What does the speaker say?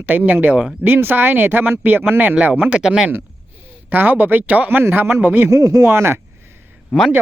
เต็มอย่างเดียว ดินทรายนี่ถ้ามันเปียกมันแน่นแล้ว มันก็จะแน่น ถ้าเฮาบ่ไปเจาะมัน ถ้ามันบ่มีฮูฮั่วน่ะ มันจะ